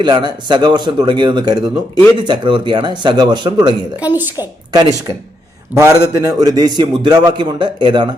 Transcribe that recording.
ാണ് ശകവർഷം തുടങ്ങിയതെന്ന് കരുതുന്നു. ഏത് ചക്രവർത്തിയാണ് ശകവർഷം തുടങ്ങിയത്? കനിഷ്കൻ. കനിഷ്കൻ. ഭാരതത്തിന് ഒരു ദേശീയ മുദ്രാവാക്യമുണ്ട്. ഏതാണ്?